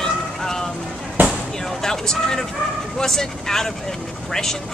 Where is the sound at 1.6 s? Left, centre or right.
Centre.